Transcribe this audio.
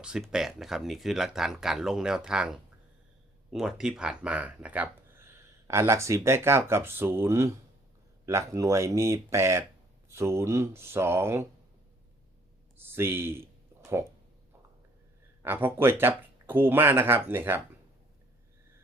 68 นะครับ นี่คือหลักฐานการลงแนวทาง งวดที่ผ่านมานะครับ หลัก10ได้ 9 กับ 0 หลักหน่วยมี 8 0 2 4 6พ่อกล้วยจับคู่มานะครับนี่ครับ